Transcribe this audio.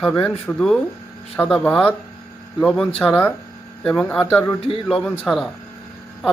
খাবেন শুধু সাদা ভাত লবণ ছাড়া এবং আটার রুটি লবণ ছাড়া।